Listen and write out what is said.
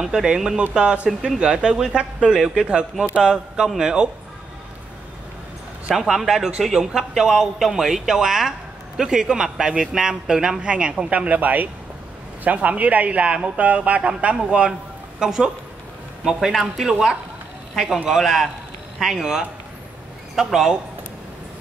Cơ điện Minh Motor xin kính gửi tới quý khách tư liệu kỹ thuật motor công nghệ Úc. Sản phẩm đã được sử dụng khắp châu Âu, châu Mỹ, châu Á trước khi có mặt tại Việt Nam từ năm 2007. Sản phẩm dưới đây là motor 380V, công suất 1,5 kW hay còn gọi là hai ngựa, tốc độ.